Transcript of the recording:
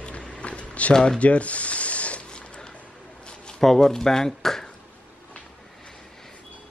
Chargers, power bank.